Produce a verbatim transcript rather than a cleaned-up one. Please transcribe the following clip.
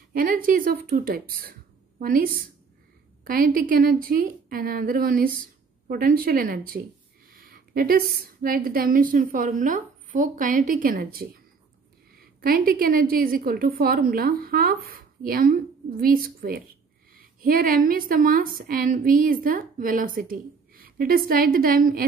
Energy is of two types. One is kinetic energy and another one is potential energy. Let us write the dimensional formula for kinetic energy. Kinetic energy is equal to formula half m v square. Here m is the mass and v is the velocity. Let us write the